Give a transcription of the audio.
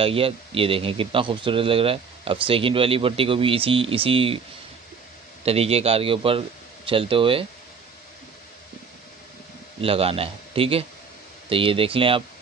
आ गया। ये देखें कितना खूबसूरत लग रहा है। अब सेकंड वाली पट्टी को भी इसी तरीक़ेकार के ऊपर चलते हुए लगाना है, ठीक है। तो ये देख लें आप।